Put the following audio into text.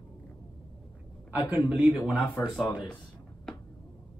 I couldn't believe it when I first saw this.